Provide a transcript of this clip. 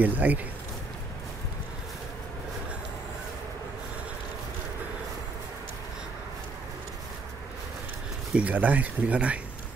El aire. Y caray, caray.